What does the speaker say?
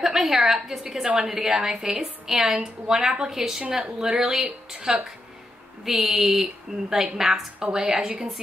I put my hair up just because I wanted to get out of my face, and one application that literally took the like mask away. As you can see,